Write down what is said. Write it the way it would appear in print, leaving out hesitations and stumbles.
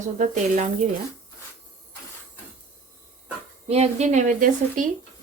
सुद्धा तेल लावून घेऊया. मी अगदी नैवेद्यासाठी.